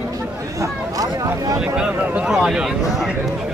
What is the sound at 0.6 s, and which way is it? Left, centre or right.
Speech, right.